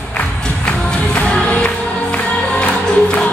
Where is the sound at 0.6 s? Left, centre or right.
Centre.